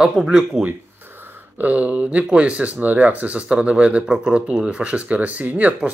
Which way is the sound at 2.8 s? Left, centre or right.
Right.